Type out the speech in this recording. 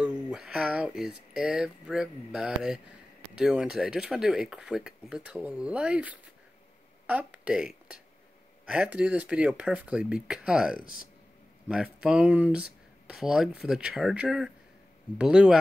How is everybody doing today? Just want to do a quick little life update. I have to do this video perfectly because my phone's plug for the charger blew